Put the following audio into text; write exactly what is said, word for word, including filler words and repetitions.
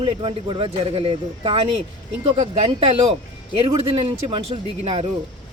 ఎటువంటి గొడవ జరగలేదు. కానీ ఇంకొక గంటలో ఎరుగుడుదిన్న నుంచి మనుషులు దిగినారు.